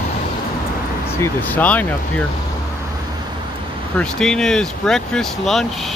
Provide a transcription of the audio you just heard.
See the sign up here. Christina's Breakfast, Lunch,